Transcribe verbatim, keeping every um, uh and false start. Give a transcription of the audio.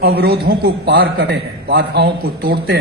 अवरोधों को पार करते हैं, बाधाओं को तोड़ते।